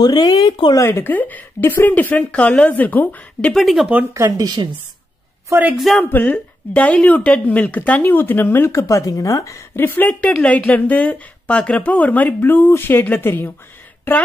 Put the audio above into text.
ஒரே கொலாய்டுக்கு different different colours இருக்கும் depending upon conditions. For example, diluted milk, தண்ணி ஊற்றின மில்க் பார்த்தீங்கன்னா ரிஃப்ளெக்டட் லைட்ல இருந்து பார்க்குறப்ப ஒரு மாதிரி ப்ளூ ஷேட்ல தெரியும்.